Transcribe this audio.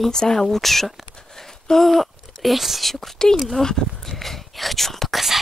Не знаю, лучше. Но есть еще крутые, но я хочу вам показать.